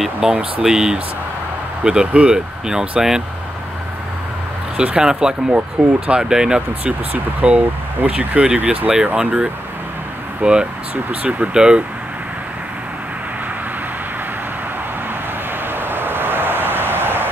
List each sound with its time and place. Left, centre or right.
0.3 s speech: centre
4.7 s speech: centre
5.5 s speech: right
11.5 s speech: centre
15.7 s vehicle: right